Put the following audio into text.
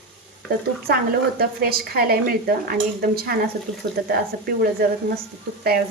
तर तूप चांगलं होतं, फ्रेश खायलाही मिळतं आणि एकदम छान असं तूप होतं. तर असं पिवळं जरद मस्त तूप तयार.